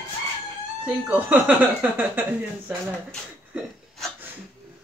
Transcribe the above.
Cinco. Yan sala.